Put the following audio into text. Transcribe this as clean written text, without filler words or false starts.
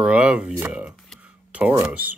Tauros.